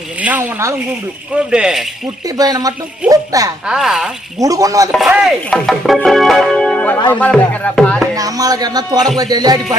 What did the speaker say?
என்ன ஒன்னாலும் கூப்பிடு. கூப்பிடு. குட்டி பையனை மட்டும் கூப்பிட்ட குடுக்குன்னு வந்து அம்மால கேட்டா பாரு. எங்க அம்மால கேட்டா தொடக்க டெல்லி அடிப்பா.